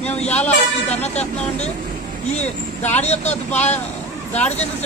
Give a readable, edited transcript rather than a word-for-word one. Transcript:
మేము ఇవాళ ఈ ధర్నా చేస్తున్నామండి. ఈ దాడి చేసిన.